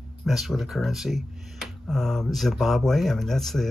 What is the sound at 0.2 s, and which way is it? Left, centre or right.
Speech, centre.